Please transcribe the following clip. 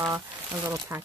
A little package.